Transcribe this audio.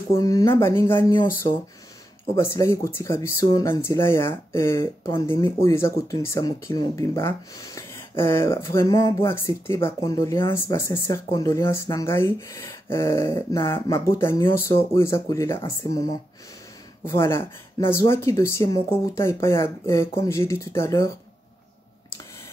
Na baninga nyonso oyo basilaki kotika biso na nzela ya pandémie oyo eza kotungisa mokili mobimba. Vraiment bo accepter bacondoléance, basincère condoléance na ngai na mabota nyonso oyo eza kolela en ce moment. Voilà, nazwaki dossier moko wuta epai ya comme j'ai dit tout à l'heure.